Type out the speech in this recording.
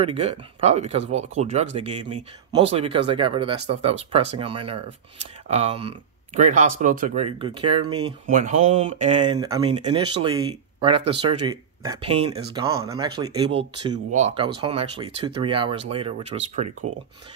Pretty good. Probably because of all the cool drugs they gave me. Mostly because they got rid of that stuff that was pressing on my nerve. Great hospital, took great good care of me. Went home, and I mean, initially, right after surgery, that pain is gone. I'm actually able to walk. I was home actually 2-3 hours later, which was pretty cool.